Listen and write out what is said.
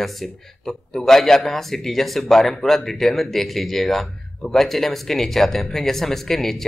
तो गाइज आप यहाँ सिटीजनशिप बारे में पूरा डिटेल में देख लीजिएगा। तो गाइज चलिए हम इसके नीचे आते हैं। फिर जैसे हम इसके नीचे।